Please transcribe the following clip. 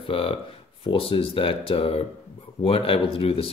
Forces that weren't able to do the